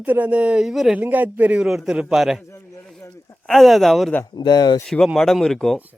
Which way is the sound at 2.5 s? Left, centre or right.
Left.